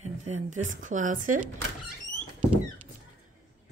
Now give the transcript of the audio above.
And then this closet.